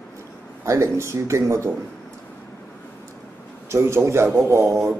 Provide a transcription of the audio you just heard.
喺《靈書經》嗰度，最早就係嗰個。